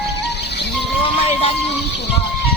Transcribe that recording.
আমার এটা।